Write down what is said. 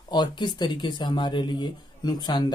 और किस तरीके से हमारे लिए नुकसानदायक।